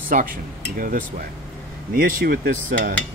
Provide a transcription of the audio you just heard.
Suction. You go this way. And the issue with this